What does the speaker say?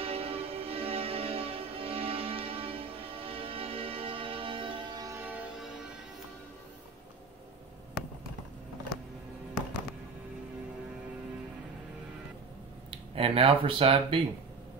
And now for side B.